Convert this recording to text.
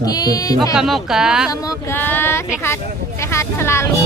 Moga-moga. Moga-moga sehat sehat selalu.